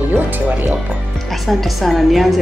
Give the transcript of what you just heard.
Yote waliopo. Asante sana. Nianze.